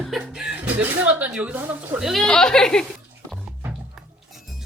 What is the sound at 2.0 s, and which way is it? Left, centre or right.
Speech, centre.